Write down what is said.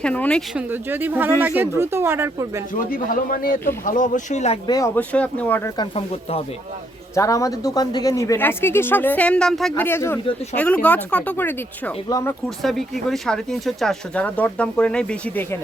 অনেক সুন্দর, যদি ভালো লাগে দ্রুত অর্ডার করবেন। যদি ভালো মানে তো ভালো অবশ্যই লাগবে, অবশ্যই আপনি অর্ডার কনফার্ম করতে হবে। যারা আমাদের দোকান থেকে নেবেন। আজকে কি সব সেম দাম থাকবে রিয়াজুল? এগুলো গজ কত করে দিচ্ছ? এগুলো আমরা খুচরা বিক্রি করি 350-400, যারা দরদাম করে নেয় বেশি দেখে নেয়।